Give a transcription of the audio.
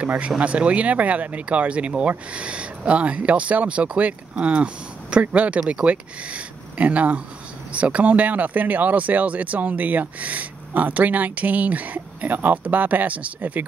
Commercial. And I said, well, you never have that many cars anymore. Y'all sell them so quick, relatively quick. And so come on down to Affinity Auto Sales. It's on the 319 off the bypass. If you're